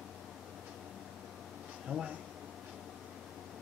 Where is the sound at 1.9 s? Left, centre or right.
Right.